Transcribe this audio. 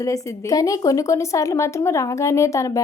కానీ కొన్ని కొన్ని సార్లు మాత్రం రాగానే తన